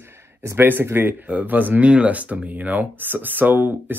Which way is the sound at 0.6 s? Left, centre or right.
Right.